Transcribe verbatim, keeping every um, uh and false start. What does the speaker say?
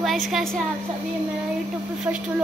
Guys कैसे आप सभी, मेरा यूट्यूब पे फर्स्ट।